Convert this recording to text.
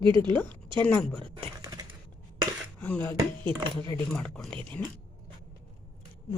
ಗಿಡಗಳು ಚೆನ್ನಾಗಿ ಬರುತ್ತೆ. ಹಾಗಾಗಿ ಈ ಥರ ರೆಡಿ ಮಾಡ್ಕೊಂಡಿದ್ದೀನಿ.